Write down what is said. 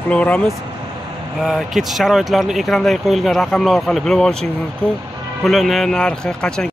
Qilaveramiz. Ketish sharoitlarini ekrandagi qo'yilgan raqamlar orqali bilib olishingiz mumkin. Pulini, narxi, qachon.